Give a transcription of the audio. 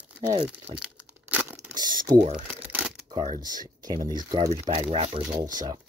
Like score cards came in these garbage bag wrappers also.